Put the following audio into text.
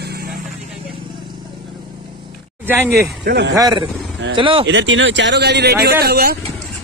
जाएंगे चलो घर। चलो इधर तीनों चारों गाड़ी रेडी होता हुआ।